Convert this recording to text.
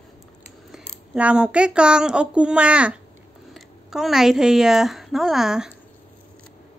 Là một cái con Okuma. Con này thì nó là.